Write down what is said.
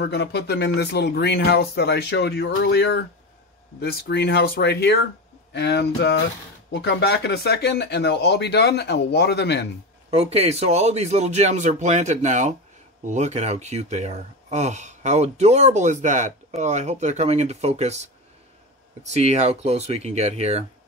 We're going to put them in this little greenhouse that I showed you earlier. This greenhouse right here. And we'll come back in a second and they'll all be done and we'll water them in. Okay, so all of these little gems are planted now. Look at how cute they are. Oh, how adorable is that? Oh, I hope they're coming into focus. Let's see how close we can get here.